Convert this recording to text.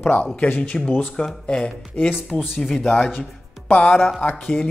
O que a gente busca é expulsividade para aquele